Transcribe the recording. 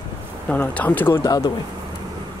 No, time to go the other way.